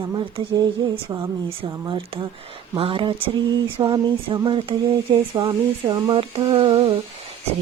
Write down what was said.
Samarth Jai Jai Swami Samarth. Maharaj Shri Swami Samarth Jai Jai Swami Samarth. Shri.